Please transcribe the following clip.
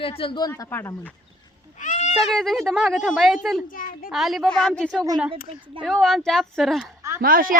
चल, दोनचा पाडा म्हण. सगळेजण इथं मागं थांबा. ए चल, आली बाबा आमची सगुणा. यो आमच्या अप्सरा. मावशी.